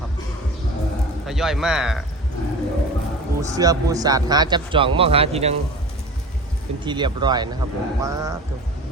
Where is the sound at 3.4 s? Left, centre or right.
Centre.